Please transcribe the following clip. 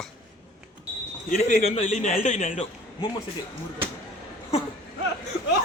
ಇಲ್ಲಿ, ಇಲ್ಲಿ, ಇನ್ನು ಎರಡು, ಇನ್ನು ಎರಡು, ಮೂರು ಮೂರು ಸತಿ, ಮೂರು.